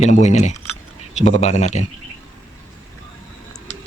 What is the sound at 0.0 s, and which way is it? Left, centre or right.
Speech, left.